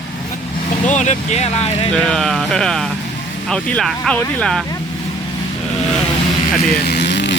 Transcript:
มันต้องโดเริ่มเก๋อะไรได้ เออเอาที่ละเอาที่ละ เอออันนี้